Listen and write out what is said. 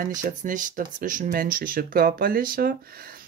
Ich jetzt nicht das zwischenmenschliche, körperliche.